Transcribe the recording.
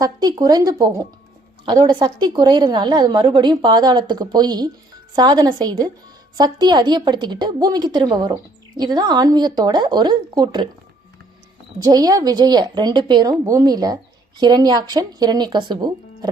சக்தி குறைந்து போகும். அதோட சக்தி குறையிறதுனால அது மறுபடியும் பாதாளத்துக்கு போய் சாதனை செய்து சக்தியை அதிகப்படுத்திக்கிட்டு பூமிக்கு திரும்ப வரும். இதுதான் ஆன்மீகத்தோட ஒரு கூற்று. ஜெய விஜய ரெண்டு பேரும் பூமியில ஹிரண்யாக்ஷன் ஹிரண்யகசிபு.